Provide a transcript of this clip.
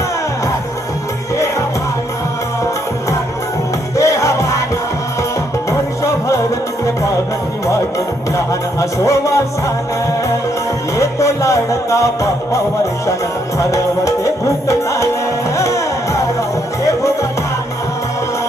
वर्षभर तिथे पाहती वाट, लहान असो वा सान, येतो लाडका बाप्पा वर्षान, हरवते भूकतान.